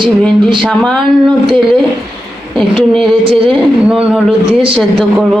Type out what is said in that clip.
ভেন্ডি সামান্য তেলে একটু নেড়ে চেড়ে নুন হলুদ দিয়ে সেদ্ধ করব।